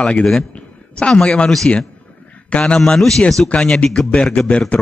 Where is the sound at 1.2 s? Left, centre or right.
Left.